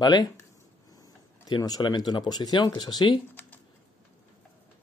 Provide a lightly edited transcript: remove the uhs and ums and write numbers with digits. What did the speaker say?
¿Vale? Tiene solamente una posición, que es así.